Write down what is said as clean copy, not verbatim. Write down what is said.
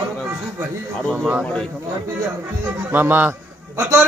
શું ભાઈ? મામા. અત્યારે.